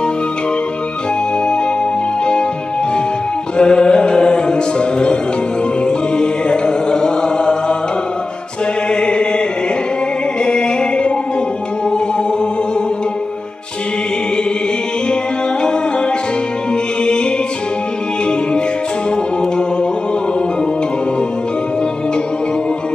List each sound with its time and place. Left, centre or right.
3.5 s music: left
8.9 s a sound: left
10.4 s music: left
17.0 s music: left